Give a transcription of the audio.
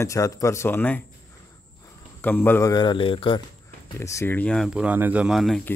छत पर सोने, कंबल वगैरह लेकर। ये सीढ़ियाँ हैं पुराने ज़माने की।